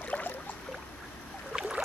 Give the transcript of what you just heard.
(no speech)